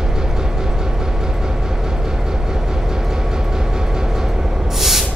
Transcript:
(no speech)